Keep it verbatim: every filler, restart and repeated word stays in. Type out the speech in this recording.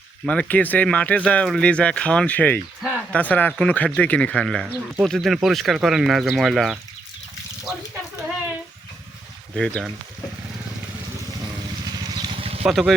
মানে কি সেই মাঠে যা লি যায় খাওয়ান সেই, হ্যাঁ। তাছাড়া আর কোনো খাদ্যই কিনে খান না। প্রতিদিন পরিষ্কার করেন না যে ময়লা? পরিষ্কার করে, হ্যাঁ। ধুয়ে দেন। ও। কত করে?